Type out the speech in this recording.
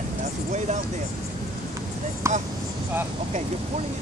That's way down there. Then, okay, you're pulling it.